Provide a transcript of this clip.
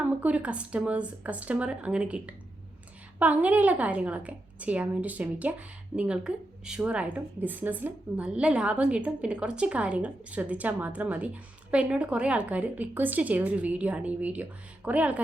നമുക്കൊരു കസ്റ്റമർ അങ്ങനെ കിട്ടും. അപ്പോൾ അങ്ങനെയുള്ള കാര്യങ്ങളൊക്കെ ചെയ്യാൻ വേണ്ടി ശ്രമിക്കുക. നിങ്ങൾക്ക് ഷുവറായിട്ടും ബിസിനസ്സിൽ നല്ല ലാഭം കിട്ടും. പിന്നെ കുറച്ച് കാര്യങ്ങൾ ശ്രദ്ധിച്ചാൽ മാത്രം മതി. അപ്പോൾ എന്നോട് കുറേ ആൾക്കാർ റിക്വസ്റ്റ് ചെയ്തൊരു വീഡിയോ ആണ് ഈ വീഡിയോ. കുറേ ആൾക്കാർ.